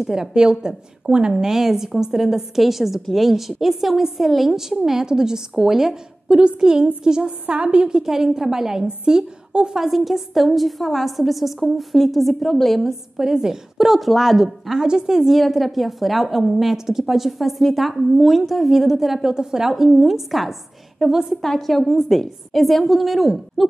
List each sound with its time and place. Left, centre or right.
0.0 s a woman's voice: centre
1.3 s a woman's voice: centre
6.2 s a woman's voice: right
7.4 s a woman's voice: right
8.0 s a woman's voice: centre
8.8 s a woman's voice: right
9.8 s a woman's voice: centre
13.2 s a woman's voice: centre
14.8 s a woman's voice: centre
15.3 s a woman's voice: centre
19.3 s a woman's voice: centre
21.4 s a woman's voice: centre